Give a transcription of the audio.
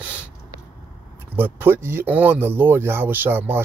But put ye on the Lord Yahawahshi.